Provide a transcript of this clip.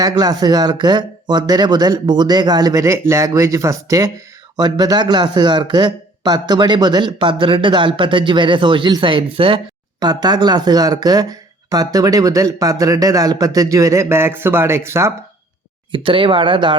എട്ടാം ക്ലാസ്സുകാർക്ക് 1:30 മുതൽ 3:15 വരെ ലാംഗ്വേജ് ഫസ്റ്റ്. ഒൻപതാം ക്ലാസ്സുകാർക്ക് 10 മണി മുതൽ 12:45 വരെ സോഷ്യൽ സയൻസ്. 10-ാം ക്ലാസ്സുകാർക്ക് 10 മണി മുതൽ 12:45 വരെ മാത്സുമാണ് എക്സാം. ഇത്രയുമാണ്.